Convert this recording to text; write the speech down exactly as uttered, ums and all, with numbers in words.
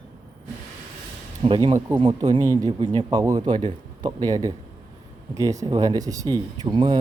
Bagi aku, motor ni dia punya power tu ada, torque dia ada. Okey, tujuh ratus C C. Cuma.